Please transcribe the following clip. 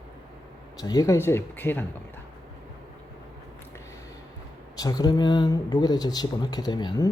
자, 얘가 이제 FK라는 겁니다. 자, 그러면 여기다 이제 집어넣게 되면